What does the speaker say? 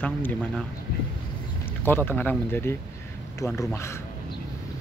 Di mana Kota Tangerang menjadi tuan rumah.